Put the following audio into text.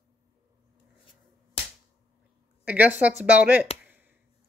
I guess that's about it.